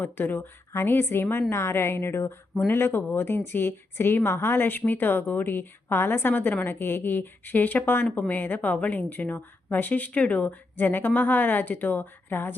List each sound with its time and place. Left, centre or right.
0.0 s a woman's voice: left